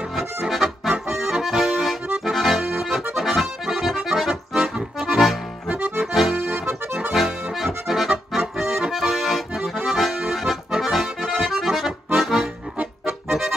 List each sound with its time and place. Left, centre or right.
0.5 s accordion: centre
4.3 s accordion: centre
5.0 s music: centre
5.7 s accordion: right
6.4 s accordion: right
7.1 s accordion: centre